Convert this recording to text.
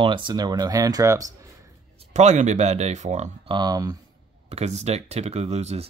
Opponent sitting there with no hand traps. It's probably going to be a bad day for him because this deck typically loses.